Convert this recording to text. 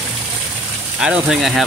I don't think I have.